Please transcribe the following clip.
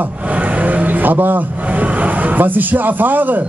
Aber was ich hier erfahre,